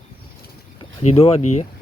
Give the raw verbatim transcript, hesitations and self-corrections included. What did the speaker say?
હજી દોવા દઈએ.